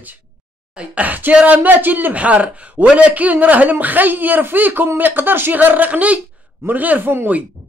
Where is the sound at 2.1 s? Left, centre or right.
Right.